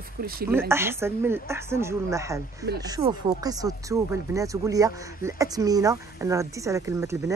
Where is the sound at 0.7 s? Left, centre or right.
Centre.